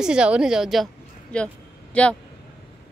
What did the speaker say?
से जाओ, नहीं जाओ, जाओ जाओ जाओ।